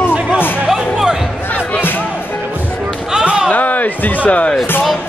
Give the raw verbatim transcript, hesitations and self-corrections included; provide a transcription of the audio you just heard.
Go for it. Nice D side.